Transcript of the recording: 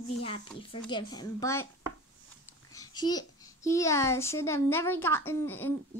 Be happy, forgive him. But he should have never gotten in.